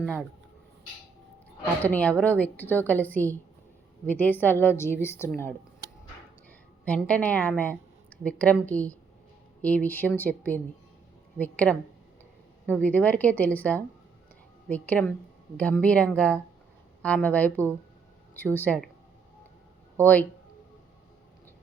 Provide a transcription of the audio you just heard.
ఉన్నాడు. అతను ఎవరో వ్యక్తితో కలిసి విదేశాల్లో జీవిస్తున్నాడు. వెంటనే ఆమె విక్రమ్ కి ఈ విషయం చెప్పింది. విక్రమ్! నువ్విదివరకే తెలుసా? విక్రమ్ గంభీరంగా ఆమెవైపు చూశాడు. ఓయ్!